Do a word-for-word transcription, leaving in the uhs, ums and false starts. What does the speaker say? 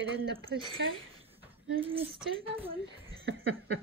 In the poster, mister? That one.